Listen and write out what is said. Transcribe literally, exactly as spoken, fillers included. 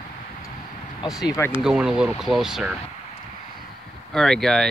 I'll see if I can go in a little closer. All right, guys.